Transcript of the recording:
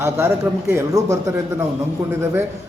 ಆ ಕಾರ್ಯಕ್ರಮಕ್ಕೆ ಎಲ್ಲರೂ ಬರ್ತಾರೆ ಅಂತ ನಾವು ನಂಬ್ಕೊಂಡಿದ್ದೇವೆ.